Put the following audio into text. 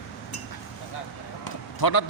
ถอดน็อต